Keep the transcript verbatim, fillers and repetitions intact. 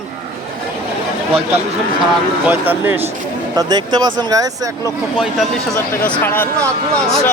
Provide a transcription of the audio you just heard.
পঁয়তাল্লিশ হলে ছাড়া। পঁয়তাল্লিশ। তা দেখতে পাচ্ছেন গাইস, এক লক্ষ পঁয়তাল্লিশ হাজার টাকা ছাড়ার।